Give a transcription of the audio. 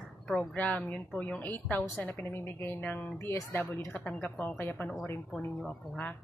Program. Yun po yung 8,000 na pinamimigay ng DSWD. Nakatanggap po ako, kaya panoorin po ninyo ako ha.